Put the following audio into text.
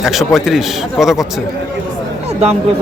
135। কত করছে? দাম।